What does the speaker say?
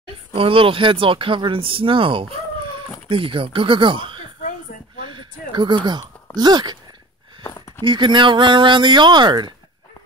Oh, her little head's all covered in snow. There you go. Go, go, go. Frozen. One of the two. Go, go, go. Look! You can now run around the yard.